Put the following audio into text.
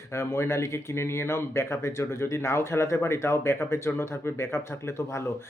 মঈন আলীকে কিনে নিয়ে নাও ব্যাকআপের জন্য। যদি নাও খেলাতে পারি তাও ব্যাকআপের জন্য থাকবে, ব্যাকআপ থাকলে তো ভালো।